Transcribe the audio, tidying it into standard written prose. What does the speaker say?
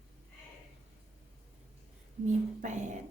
มี8